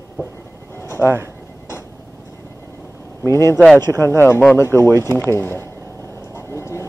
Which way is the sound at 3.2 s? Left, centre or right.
Left.